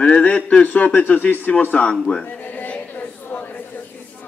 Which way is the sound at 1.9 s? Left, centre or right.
Centre.